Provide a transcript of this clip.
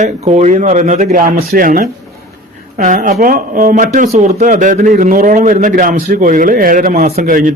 കോഴി എന്ന് പറയുന്നത് ഗ്രാമശ്രീയാണ്. അപ്പോൾ മറ്റൊരു സുഹൃത്ത് അദ്ദേഹത്തിന് 200ഓളം വരുന്ന ഗ്രാമശ്രീ കോഴികൾ 7.5 മാസം കഴിഞ്ഞിട്ട്.